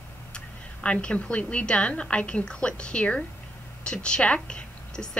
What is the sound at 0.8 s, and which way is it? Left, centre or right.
A woman's voice, centre.